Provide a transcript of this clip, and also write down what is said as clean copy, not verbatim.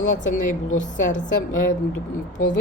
Це в неї було серце.